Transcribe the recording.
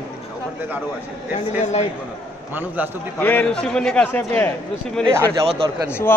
ওখান থেকে আরো আছে, মানুষ লাস্ট অব্দি ये ऋषि मुनि का शेफ है, ऋषि मुनि। আর যাওয়ার দরকার নেই।